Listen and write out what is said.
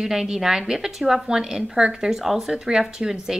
$2.99. We have a 2 off 1 in perk. There's also 3 off 2 in Save.